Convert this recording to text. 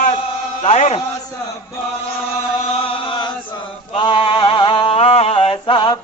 Zahir. Abbas.